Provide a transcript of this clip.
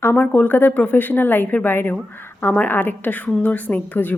আমার কলকাতার প্রফেশনাল লাইফের বাইরেও আমার আরেকটা সুন্দর স্নিগ্ধ জীবন।